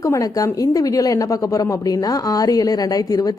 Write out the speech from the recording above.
வணக்கம். இந்த வீடியோவில் என்ன பார்க்க போகிறோம் அப்படின்னா 6/7/2020.